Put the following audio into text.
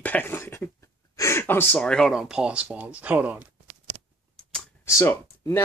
Back then. I'm sorry, hold on, pause, hold on. So, now.